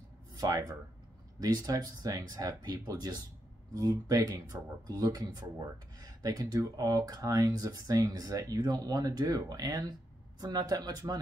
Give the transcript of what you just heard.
Fiverr. These types of things have people just begging for work, looking for work. They can do all kinds of things that you don't want to do, and for not that much money.